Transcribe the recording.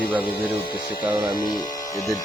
ভাবে বেড়ে উঠতেছে, কারণ আমি এদের।